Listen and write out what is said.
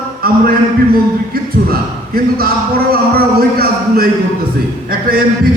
আমরা এমপি মন্ত্রী কিচ্ছু না, কিন্তু তারপরেও আমরা ওই কাজগুলোই করতেছি। একটা এমপি।